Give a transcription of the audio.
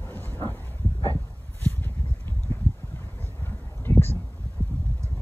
Dixon.